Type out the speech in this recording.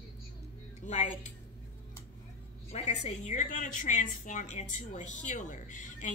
Like I said, you're going to transform into a healer, and